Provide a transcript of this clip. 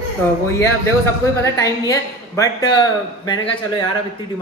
तो वो ये है, अब देखो सबको ही पता है टाइम नहीं है, बट मैंने कहा चलो यार अब इतनी।